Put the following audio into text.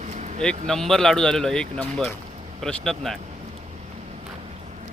एक नंबर लाडू झालेलो आहे, एक नंबर, प्रश्नच नाही.